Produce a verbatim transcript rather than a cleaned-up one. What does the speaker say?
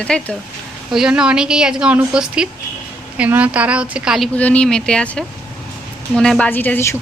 তাই তো? ওই জন্য অনেকেই আজকে অনুপস্থিত, কেননা তারা হচ্ছে কালী পুজো নিয়ে মেতে আছে, মনে হয় বাজি টাজি।